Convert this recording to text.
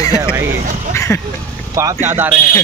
भाई, पाप याद आ रहे हैं।